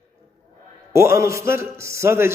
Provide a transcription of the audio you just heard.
O anonslar sadece